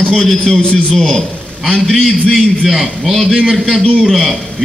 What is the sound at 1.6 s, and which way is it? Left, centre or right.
A man's voice, centre.